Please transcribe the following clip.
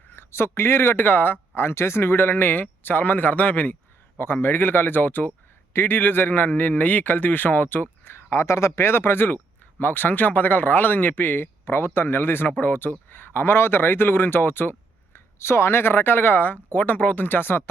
So clear కట్గా ఆయన చేసిన వీడియోలన్నీ చాలామందికి అర్థమైపోయినాయి. ఒక మెడికల్ కాలేజ్ అవ్వచ్చు, టీటీడీలో జరిగిన నెయ్యి కల్తీ విషయం అవ్వచ్చు, ఆ తర్వాత పేద ప్రజలు మాకు సంక్షేమ పథకాలు రాలేదని చెప్పి ప్రభుత్వాన్ని నిలదీసినప్పుడు అవ్వచ్చు, అమరావతి రైతుల గురించి అవ్వచ్చు. సో అనేక రకాలుగా కూటమి ప్రభుత్వం చేస్తున్న.